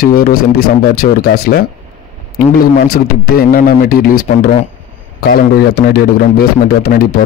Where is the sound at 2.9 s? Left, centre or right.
Left.